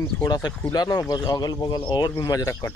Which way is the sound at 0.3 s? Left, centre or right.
Left.